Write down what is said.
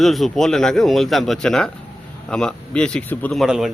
Shoe போடலைனாக்க உங்களுக்கு தான் பிரச்சனை. ஆமாம், BS6 புது மாடல் வண்டி.